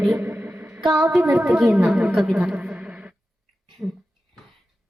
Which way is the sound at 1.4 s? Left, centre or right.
Centre.